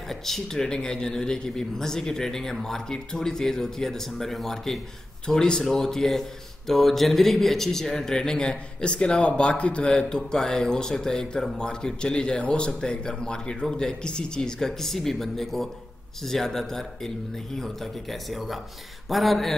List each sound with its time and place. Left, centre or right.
0.1 s speech: centre
19.0 s speech: centre